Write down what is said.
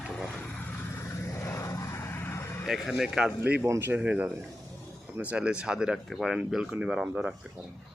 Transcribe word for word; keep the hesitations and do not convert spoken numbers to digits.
পারেন। এখানে কাটলেই বনসাই হয়ে যাবে। আপনি চাইলে ছাদে রাখতে পারেন, বেলকনি বারান্দা রাখতে পারেন।